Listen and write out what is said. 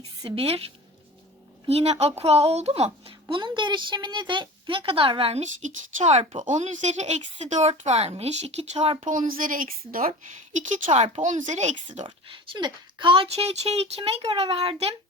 Eksi 1 yine aqua oldu mu? Bunun derişimini de ne kadar vermiş? 2 çarpı 10 üzeri eksi 4 vermiş. 2 çarpı 10 üzeri eksi 4. 2 çarpı 10 üzeri eksi 4. Şimdi KÇÇ'yi kime göre verdim?